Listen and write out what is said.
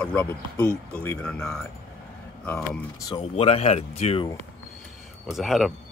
A rubber boot, believe it or not. So what I had to do was I had to